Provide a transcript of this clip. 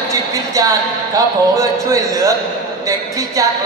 จิตวิญญาณ ครับผม เพื่อช่วยเหลือเด็กที่ยาก